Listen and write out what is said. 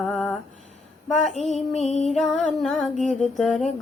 બાઈ મીરાના Girdhar.